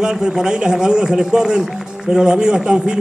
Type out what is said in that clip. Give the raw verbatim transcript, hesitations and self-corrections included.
Pero por ahí las herraduras se les corren, pero los amigos están firmes.